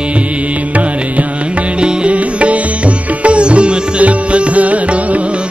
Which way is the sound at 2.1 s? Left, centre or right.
Right.